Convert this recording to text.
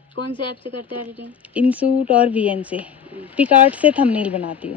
कौन से ऐप से करते हो एडिटिंग? इनशॉट और VN से, पिक्सआर्ट से थंबनेल बनाती हूँ।